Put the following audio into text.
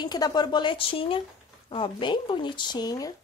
Link da borboletinha, ó, bem bonitinha.